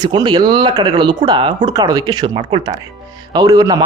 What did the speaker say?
ಎಲ್ಲ ಕಡೆಗಳಲ್ಲೂ ಕೂಡ ಹುಡುಕಾಡೋದಕ್ಕೆ ಶುರು ಮಾಡ್ಕೊಳ್ತಾರೆ. ಅವರು ಇವ್ರನ್ನ.